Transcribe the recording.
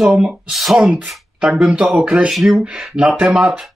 Sąd, tak bym to określił, na temat